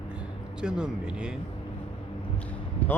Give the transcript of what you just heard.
Canım benim.